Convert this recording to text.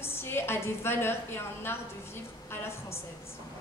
Associée à des valeurs et à un art de vivre à la française.